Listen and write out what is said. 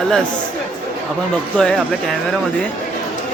कलश आपण बघतोय आपल्या कॅमेऱ्यामध्ये.